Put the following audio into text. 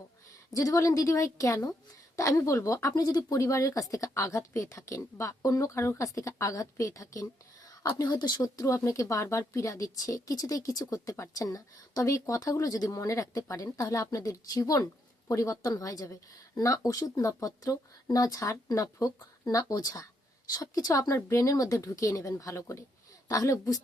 যদি বলেন দিদিভাই কেন, তা আমি বলবো আপনি যদি পরিবারের কাছ থেকে আঘাত পেয়ে থাকেন বা অন্য কারোর কাছ থেকে আঘাত পেয়ে থাকেন, আপনি হয়তো শত্রু আপনাকে বারবার পীড়া দিচ্ছে, কিছুতেই কিছু করতে পারছেন না, তবে এই কথাগুলো যদি মনে রাখতে পারেন তাহলে আপনাদের জীবন পরিবর্তন হয়ে যাবে। না ওষুধ, না পত্র, না ঝাড়, না ফুক, না ওঝা, সবকিছু আপনার ব্রেনের মধ্যে ঢুকিয়ে নেবেন ভালো করে, তাহলে বুঝতে।